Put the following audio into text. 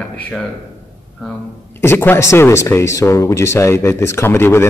The show. Is it quite a serious piece, or would you say that there's comedy within?